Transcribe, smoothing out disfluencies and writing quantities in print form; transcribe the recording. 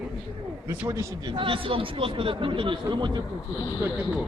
На сегодняшний день. Если вам что сказать людям, вы можете сказать не.